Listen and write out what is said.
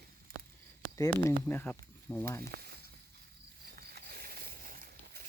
เต็มหนึ่งนะครับเมื่อวาน